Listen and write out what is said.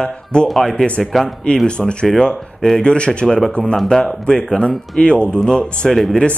Bu IPS ekran iyi bir sonuç veriyor. Görüş açıları bakımından da bu ekranın iyi olduğunu söyleyebiliriz.